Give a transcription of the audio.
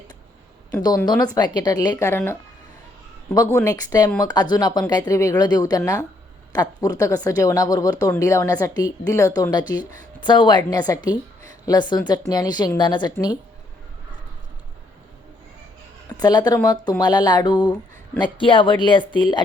दोन दोनच पॅकेट आणले, कारण बघू नेक्स्ट टाईम मग अजून आपण काहीतरी वेगळं देऊ त्यांना. तात्पुरतं कसं जेवणाबरोबर तोंडी लावण्यासाठी दिलं, तोंडाची चव वाढण्यासाठी लसूण चटणी आणि शेंगदाणा चटणी. चला तर मग, तुम्हाला लाडू नक्की आवडले असतील.